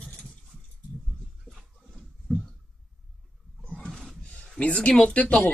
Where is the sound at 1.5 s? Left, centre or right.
Centre.